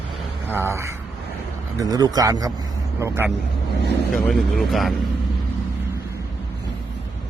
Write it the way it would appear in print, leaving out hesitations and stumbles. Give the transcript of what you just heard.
หนึ่งฤดูกาลครับรับประกัน เครื่องไว้หนึ่งฤดูกาล